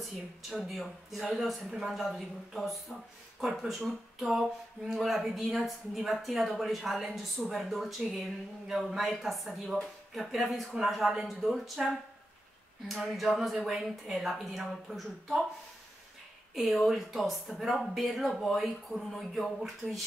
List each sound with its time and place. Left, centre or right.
0.7 s a man's voice: centre
16.5 s a man's voice: centre